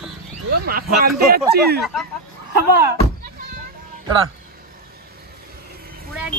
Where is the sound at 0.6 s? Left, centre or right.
Right.